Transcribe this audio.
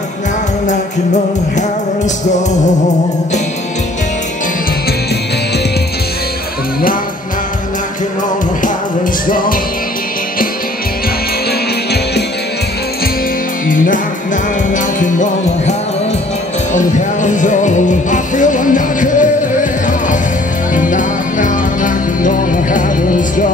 Knock, knocking on heaven's door. Knock, knock, knocking on heaven's door. Knock, knock, knocking on heaven's door. I feel a knocking. Knock, knock, knocking on heaven's door.